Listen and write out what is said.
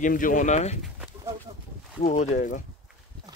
जो होना है वो हो जाएगा।